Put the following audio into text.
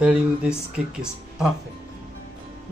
Telling this cake is perfect.